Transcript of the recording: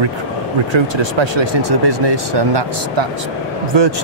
Recruited a specialist into the business, and that's virtually